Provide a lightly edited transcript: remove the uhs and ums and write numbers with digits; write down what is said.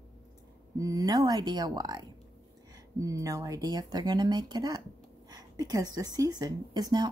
No idea why. No idea if they're going to make it up, because the season is now